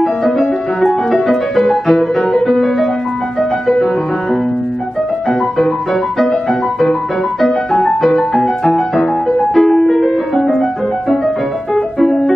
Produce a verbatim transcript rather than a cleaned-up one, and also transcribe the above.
(no speech)